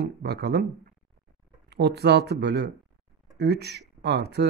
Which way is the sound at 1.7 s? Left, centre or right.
Right.